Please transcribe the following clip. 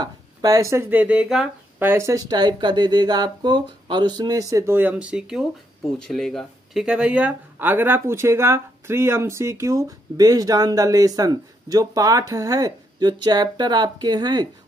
Passage दे देगा, passage type का दे देगा आपको, और उसमें से 2 MCQ पूछ लेगा। ठीक है भैया। अगला पूछेगा 3 MCQ based on the lesson, जो पाठ है, जो चैप्टर आपके हैं।